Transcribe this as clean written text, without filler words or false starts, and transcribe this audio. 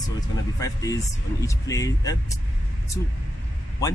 So it's gonna be 5 days on each play. 2, 1.